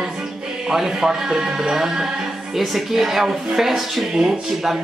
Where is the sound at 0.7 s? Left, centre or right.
Centre.